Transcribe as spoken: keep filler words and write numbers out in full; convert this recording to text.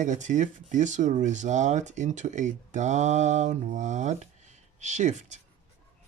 Negative, this will result into a downward shift.